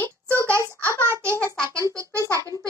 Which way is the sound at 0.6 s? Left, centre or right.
Left.